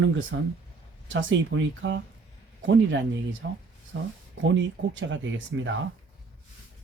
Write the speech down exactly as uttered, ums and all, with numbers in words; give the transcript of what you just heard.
것은 자세히 보니까 곤이라는 얘기죠. 그래서 곤이 곡자가 되겠습니다.